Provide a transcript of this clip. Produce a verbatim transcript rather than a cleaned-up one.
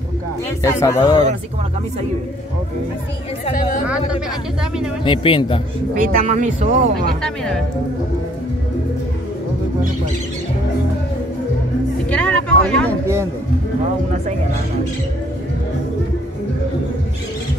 El Salvador. Así como la camisa ahí, ve. Okay. Así, El Salvador. Ah, también, aquí está, mira. Ni pinta. Pinta más mis ojos. Aquí está, mira. Si quieres se la pongo yo. No entiende. No, una seña nada más.